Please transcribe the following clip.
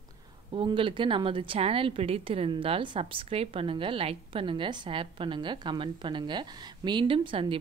உங்களுக்கு நமது சேனல் பிடித்திருந்தால் சப்ஸ்கிரைப் பண்ணுங்கள், லைக் பண்ணுங்கள், ஷேர் பண்ணுங்கள், கமெண்ட் பண்ணுங்கள். மீண்டும் சந்திப்போம்.